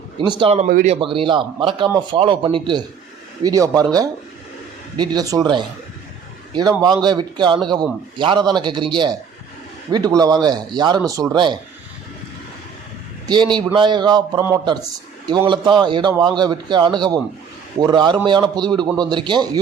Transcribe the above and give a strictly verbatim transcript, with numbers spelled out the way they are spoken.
இன்ஸ்டாவில் நம்ம வீடியோ பார்க்குறீங்களா? மறக்காமல் ஃபாலோ பண்ணிவிட்டு வீடியோ பாருங்கள். டீட்டெயிலாக சொல்கிறேன். இடம் வாங்க விற்க அணுகவும். யாரை தானே கேட்குறீங்க? வீட்டுக்குள்ளே வாங்க, யாருன்னு சொல்கிறேன். தேனி விநாயகா ப்ரமோட்டர்ஸ், இவங்கள தான். இடம் வாங்க விற்க அணுகவும். ஒரு அருமையான புது வீடு கொண்டு வந்திருக்கேன்.